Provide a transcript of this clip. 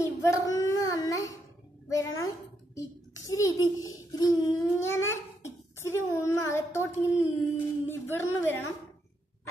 നിവർന്ന് തന്നെ വരണം. ഇച്ചിരി ഇതിങ്ങനെ ഇച്ചിരി ഒന്ന് അകത്തോട്ട് ഇങ്ങനെ നിവർന്ന് വരണം.